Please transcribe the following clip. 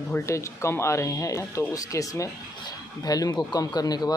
Voltage कम आ रहे हैं, तो उस केस में वॉल्यूम को कम करने के बाद।